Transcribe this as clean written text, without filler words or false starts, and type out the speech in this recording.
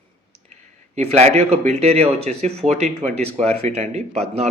ఈ ఫ్లాట్ యొక్క built area వచ్చేసి 1420 స్క్వేర్ ఫీట్ అండి. 14.